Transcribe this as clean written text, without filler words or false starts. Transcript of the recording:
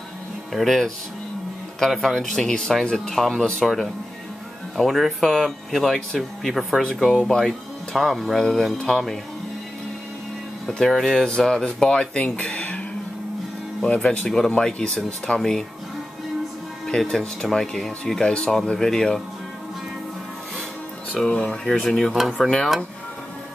There it is. I thought I found it interesting he signs it Tom Lasorda. I wonder if he prefers to go by Tom rather than Tommy. But there it is. This ball, I think, will eventually go to Mikey since Tommy paid attention to Mikey, as you guys saw in the video. So here's your new home for now.